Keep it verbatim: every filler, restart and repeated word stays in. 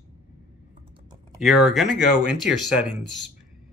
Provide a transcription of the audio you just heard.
You're gonna go into your settings.